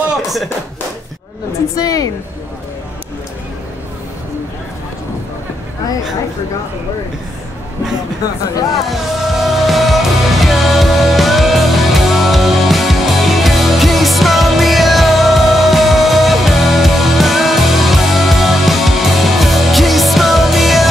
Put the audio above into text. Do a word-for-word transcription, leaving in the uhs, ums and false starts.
That's insane. I, I forgot the words. Can you smoke me up? Can you smoke me up?